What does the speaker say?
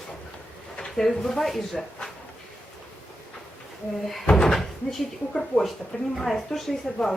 Це ОСББ і ЖЕК. Значить, Укрпошта приймає 162.